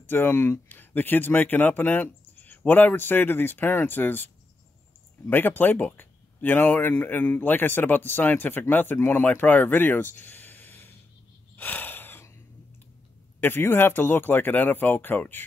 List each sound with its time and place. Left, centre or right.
0.0 s a man's voice: left
5.3 s a man's voice: left
11.5 s a sound: left
13.4 s a man's voice: left